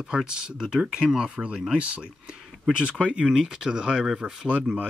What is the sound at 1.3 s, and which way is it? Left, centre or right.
Speech, right.